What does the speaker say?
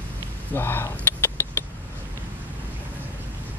Wow.